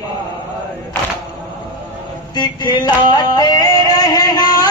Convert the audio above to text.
दिखलाते रहना।